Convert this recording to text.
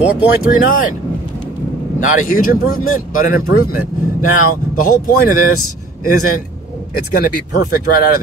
4.39. Not a huge improvement, but an improvement. Now, the whole point of this isn't it's going to be perfect right out of the